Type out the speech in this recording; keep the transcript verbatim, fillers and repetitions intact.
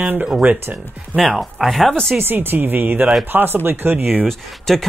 Handwritten. Now, I have a C C T V that I possibly could use to